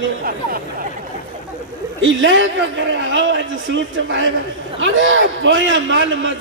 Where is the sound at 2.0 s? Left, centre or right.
Right.